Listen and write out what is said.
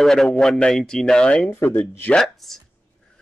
At a 199 for the Jets.